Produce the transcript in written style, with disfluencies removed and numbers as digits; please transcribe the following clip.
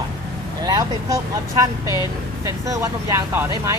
แล้วไปเพิ่มออปชั่นเป็นเซ็นเซอร์วัดลมยางต่อได้ไหม